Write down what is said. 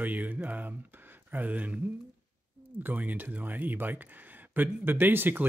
You rather than going into my e-bike. But basically,